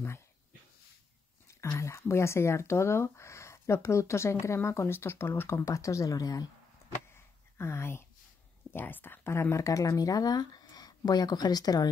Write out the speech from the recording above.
Mal. Ala, voy a sellar todos los productos en crema con estos polvos compactos de L'Oreal. Ahí, ya está. Para marcar la mirada voy a coger este.